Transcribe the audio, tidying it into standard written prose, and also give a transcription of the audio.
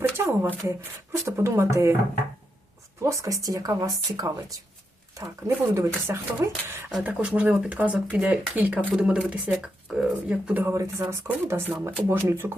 Притягувати, просто подумати в плоскості, яка вас цікавить. Так, не буду дивитися, хто ви. Також, можливо, підказок піде кілька, будемо дивитися, як буде говорити зараз колода з нами. Обожнюю цю.